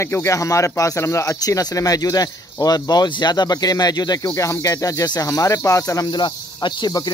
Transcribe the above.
क्योंकि हमारे पास अल्हम्दुलिल्लाह अच्छी नस्लें मौजूद हैं और बहुत ज़्यादा बकरे मौजूद हैं, क्योंकि हम कहते हैं जैसे हमारे पास अल्हम्दुलिल्लाह अच्छी बकरी।